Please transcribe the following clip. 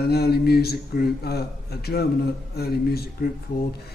An early music group, a German early music group called